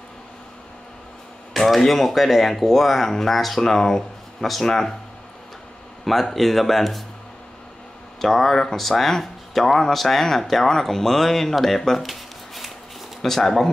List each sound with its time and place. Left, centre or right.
1.5 s a sound: centre
1.9 s speech: centre
3.7 s speech: centre
6.0 s speech: centre
8.2 s speech: centre
12.0 s shuffling cards: centre
13.2 s speech: centre